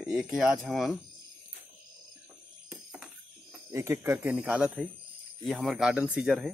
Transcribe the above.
एक आज हमन एक एक करके निकालत है। ये हमार गार्डन सीजर है।